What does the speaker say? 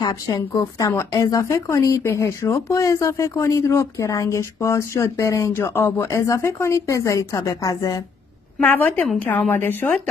Caption گفتم و اضافه کنید، بهش رب و اضافه کنید. رب که رنگش باز شد برنج و آب و اضافه کنید، بذارید تا بپزه. موادمون که آماده شد.